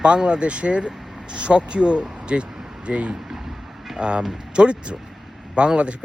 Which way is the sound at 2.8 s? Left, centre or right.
Right.